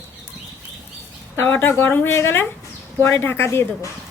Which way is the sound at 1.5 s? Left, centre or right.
Left.